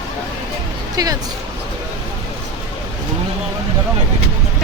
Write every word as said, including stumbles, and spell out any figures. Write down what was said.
ঠিক আছে।